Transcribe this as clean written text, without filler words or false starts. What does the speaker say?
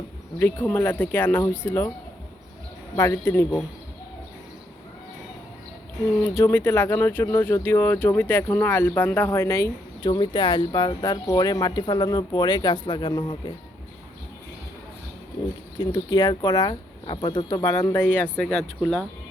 বৃক্ষমেলা থেকে আনা হয়েছিল, বাড়িতে নিব। জমিতে লাগানোর জন্য, যদিও জমিতে এখনও আল বান্ধা হয় নাই, জমিতে আল বাঁধার পরে মাটি ফেলানোর পরে গাছ লাগানো হবে। কিন্তু কেয়ার করা, আপাতত বারান্দায় আছে গাছগুলা।